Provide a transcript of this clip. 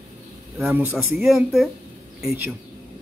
Le damos a siguiente, hecho.